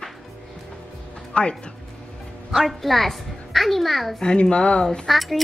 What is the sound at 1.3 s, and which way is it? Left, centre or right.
Speech, left.